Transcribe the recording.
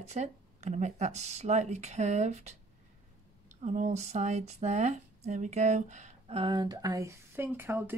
I'm going to make that slightly curved on all sides there. There we go. And I think I'll do